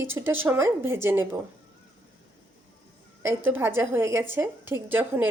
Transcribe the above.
কিছুটা সময় ভেজে নেব। এই তো ভাজা হয়ে গেছে। ঠিক যখন।